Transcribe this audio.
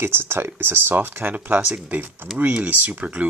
It's a soft kind of plastic. They've really super glued.